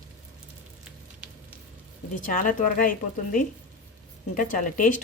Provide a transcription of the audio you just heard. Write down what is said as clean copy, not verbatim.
ఇది చాలా త్వరగా అయిపోతుంది, ఇంకా చాలా టేస్ట్.